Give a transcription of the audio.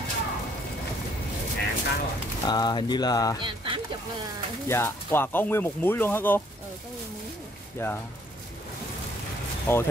À, hình như là 80 là. Dạ, wow, có nguyên một múi luôn hả cô? Ừ, có nguyên múi. Dạ. Ồ.